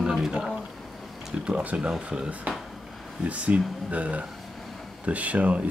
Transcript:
You put upside down first. You see the shell.